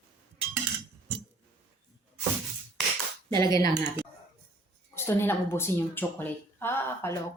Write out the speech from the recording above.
Lalagay lang natin. Gusto nilang ubusin yung chocolate. Ah, kaloka.